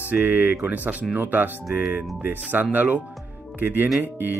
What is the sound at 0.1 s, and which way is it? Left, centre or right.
Speech, right.